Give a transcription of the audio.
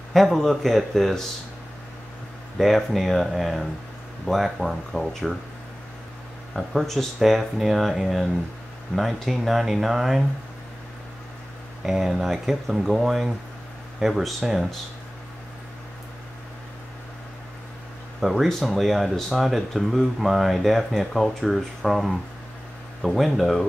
Have a look at this Daphnia and blackworm culture. I purchased Daphnia in 1999 and I kept them going ever since. But recently I decided to move my Daphnia cultures from the window.